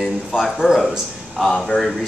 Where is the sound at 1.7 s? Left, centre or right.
Left.